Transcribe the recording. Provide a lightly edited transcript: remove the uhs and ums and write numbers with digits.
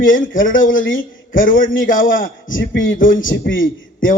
खरडवलेली खरवडणी गावा शिपी दोन शिपी. तेव्हा.